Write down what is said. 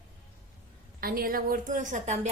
आणि याला वरतून असा तांब्या.